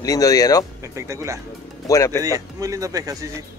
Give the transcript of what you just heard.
Lindo día, ¿no? Espectacular. Buena pesca. Día. Muy linda pesca, sí.